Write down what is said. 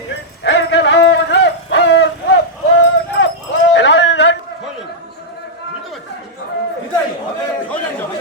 ইনকিলাব।